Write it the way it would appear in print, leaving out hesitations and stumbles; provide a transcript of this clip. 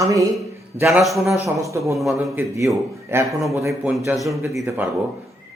আমি জানাশোনা সমস্ত বন্ধুবান্ধবকে দিয়েও এখনও বোধহয় 50 জনকে দিতে পারবো।